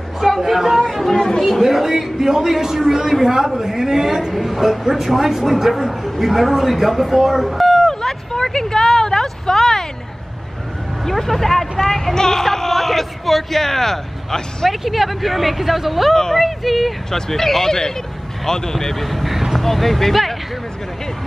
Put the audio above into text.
Literally, the only issue really we have with a hand-to-hand, but we're trying something different we've never really done before. Ooh, let's fork and go. That was fun. You were supposed to add to that, and then you stopped walking. Spork, yeah. Way to keep me up in pyramid, because that was a little crazy. Trust me, all day. All day, baby. All day, baby. But that pyramid's going to hit.